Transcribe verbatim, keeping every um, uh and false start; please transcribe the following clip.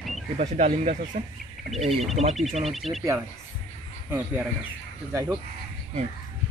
এই পাশে ডালিম গাছ আছে, এই তোমার পিছনে হচ্ছে যে পেয়ারা গাছ, হ্যাঁ পেয়ারা গাছ। তো যাই হোক, হ্যাঁ।